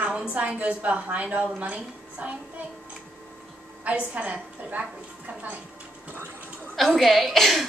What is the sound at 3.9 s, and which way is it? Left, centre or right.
A woman's voice, right.